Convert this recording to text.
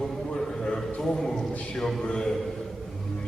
В тому, щоб.